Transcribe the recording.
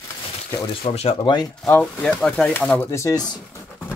Let's get all this rubbish out of the way. Oh, yep, okay, I know what this is.